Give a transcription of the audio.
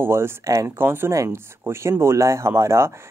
Vowels and consonants. Question बोल रहा है हमारा।